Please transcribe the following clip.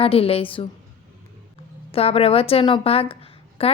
કાઢી લઈશું. તો આપણે વચ્ચેનો ભાગ.